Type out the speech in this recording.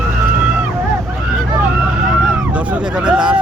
দর্শক, এখানে লাশ।